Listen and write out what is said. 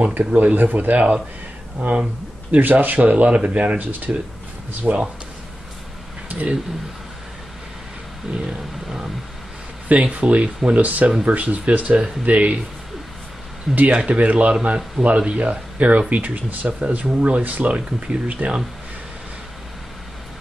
One could really live without. There's actually a lot of advantages to it as well. Thankfully, Windows 7 versus Vista, they deactivated a lot of the Aero features and stuff that was really slowing computers down.